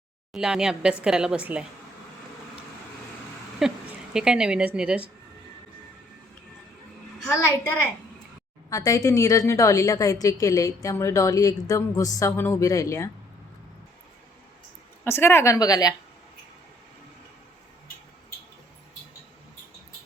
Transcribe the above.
आणि अभ्यास करायला बसलाय. हे काय नवीनच नीरज? हा लायटर आहे. आता इथे नीरजने डॉलीला काहीतरी केलंय, त्यामुळे डॉली एकदम गुस्सा होऊन उभी राहिली हा. असं का रागान बघाल्या?